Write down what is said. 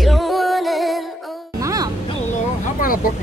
Mom. Hello, how about a book?